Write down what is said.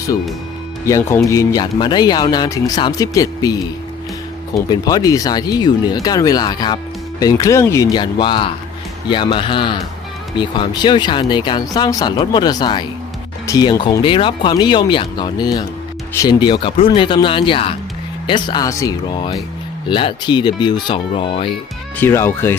0 ยังคงยืนหยัดมาได้ยาวนานถึง 37 ปี คงเป็นเพราะดีไซน์ที่อยู่เหนือกาลเวลาครับ เป็นเครื่องยืนยันว่า ยามาฮ่ามีความเชี่ยวชาญในการสร้างสรรค์รถมอเตอร์ไซค์ที่ยังคงได้รับความนิยมอย่างต่อเนื่อง เช่นเดียวกับรุ่นในตำนานอย่าง SR 400 และ TW 200 ที่เราเคย